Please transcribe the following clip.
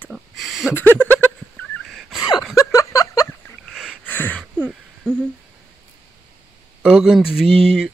Irgendwie.